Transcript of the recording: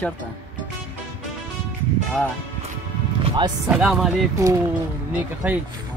چرته؟ ها، السلام علیکم، نیک خیر.